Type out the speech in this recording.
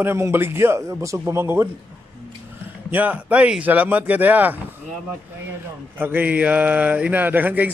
Na mong baligya, busog pa man gud. Nya, tay, salamat kay tay ha. Salamat kayo dong. Okay, ina daghan kay.